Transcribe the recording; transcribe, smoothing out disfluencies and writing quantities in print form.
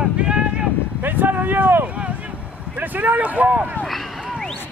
Pensalo, Diego. ¡Presionalo, Juan!